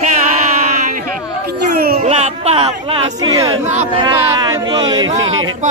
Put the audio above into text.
La pap, la sien. La pap, la pap.